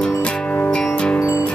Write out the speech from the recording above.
(no speech)